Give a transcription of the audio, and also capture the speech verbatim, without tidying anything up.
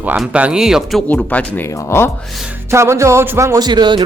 안방이 옆쪽으로 빠지네요. 자, 먼저 주방 거실은.